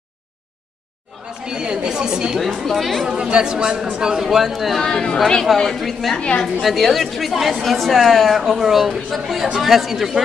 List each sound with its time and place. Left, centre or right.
1.4 s speech: centre
2.3 s speech: centre
3.1 s speech: right
4.7 s speech: centre
6.1 s a woman's voice: left
6.6 s speech: centre